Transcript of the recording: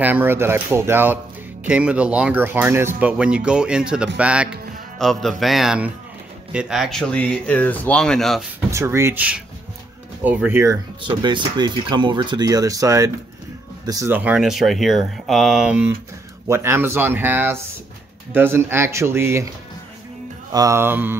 Camera that I pulled out came with a longer harness, but when you go into the back of the van, it actually is long enough to reach over here. So basically, if you come over to the other side, this is the harness right here. What Amazon has doesn't actually